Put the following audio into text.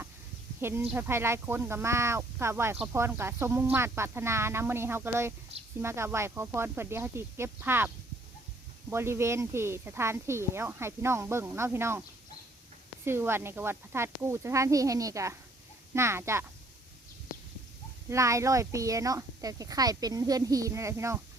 เห็นไผๆหลายคนก็มากราบไหว้ขอพรกับสมมุ่งมา่ปรารถนานะมื้อนี้เฮาก็เลยสิมากราบไหว้ขอพรเพิ่นเดี๋ยวเฮาสิเก็บภาพ บริเวณที่สถานที่เนาะให้พี่น้องเบิ่งเนาะพี่น้อง ชื่อวัดนี่ก็วัดพระธาตุกู่สถานที่แห่งนี้ก็ น่าจะ หลายร้อยปีแล้วเนาะแต่คล้ายๆเป็นเฮือนหินนั่นแหละพี่น้อง